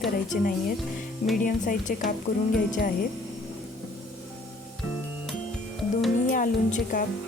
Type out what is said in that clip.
करायचे नाही आहेत, मीडियम साईजचे काप करून घ्यायचे आहेत. दोन्ही आलूंचे काप.